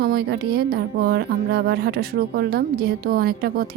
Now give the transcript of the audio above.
সময় কাটিয়ে তারপর আমরা আবার হাঁটা শুরু করলাম, যেহেতু অনেকটা পথে।